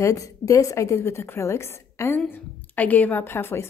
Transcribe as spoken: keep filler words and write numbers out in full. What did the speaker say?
This I did with acrylics and I gave up halfway.